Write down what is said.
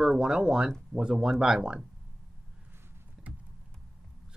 101 was a 1 by 1.